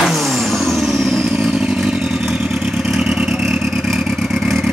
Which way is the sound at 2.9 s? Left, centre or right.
Centre.